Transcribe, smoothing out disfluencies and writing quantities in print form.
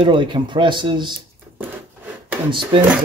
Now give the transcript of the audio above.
Literally compresses and spins.